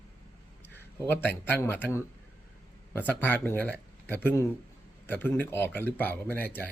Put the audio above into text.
เขาก็แต่งตั้งมาสักพักหนึ่งแล้วแหละแต่เพิ่งนึกออกกันหรือเปล่าก็ไม่แน่ใจ